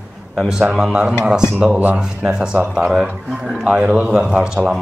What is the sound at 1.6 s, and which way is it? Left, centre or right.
Speech, right.